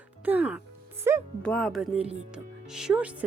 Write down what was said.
Так, це бабине літо. Що ж це?